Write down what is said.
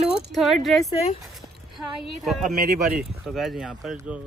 लो third dress है। हाँ ये तो अब मेरी बारी। तो गाइस यहाँ पर जो।